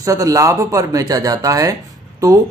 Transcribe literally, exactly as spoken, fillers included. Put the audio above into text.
लाभ पर बेचा जाता है तो।